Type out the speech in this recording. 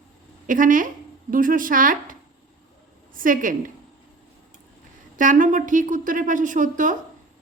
এখানে 260 সেকেন্ড। 4 নম্বর, ঠিক উত্তরের পাশে সত্য।